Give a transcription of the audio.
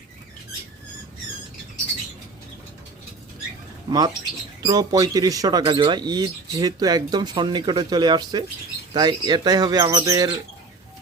মাত্র 3500 টাকা জোড়া। ঈদ যেহেতু একদম সন্নিকটে চলে আসছে, তাই এটাই হবে আমাদের।